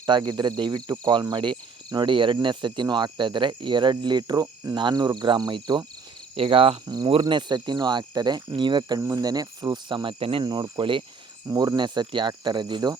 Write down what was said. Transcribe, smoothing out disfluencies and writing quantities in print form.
ಆಗಿದ್ದರೆ ದಯವಿಟ್ಟು ಕಾಲ್ ಮಾಡಿ. ನೋಡಿ, ಎರಡನೇ ಸತಿನೂ ಹಾಕ್ತಾಯಿದ್ದಾರೆ. 2 ಲೀಟ್ರು 400 ಗ್ರಾಮ್ ಆಯಿತು. ಈಗ ಮೂರನೇ ಸತಿನೂ ಹಾಕ್ತಾರೆ. ನೀವೇ ಕಣ್ಮುಂದೆನೇ ಪ್ರೂಫ್ ಸಮೇತನೇ ನೋಡ್ಕೊಳ್ಳಿ. ಮೂರನೇ ಸತಿ ಹಾಕ್ತಾರದಿದು.